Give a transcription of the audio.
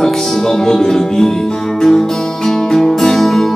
Как свободу любили.